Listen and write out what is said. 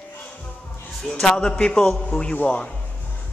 You feel me? Tell the people who you are.